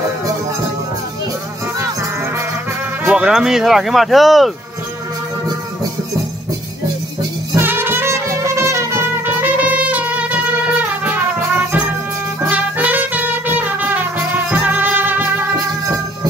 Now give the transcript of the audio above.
हौवा गोदाना मिनिथाराखै माथो।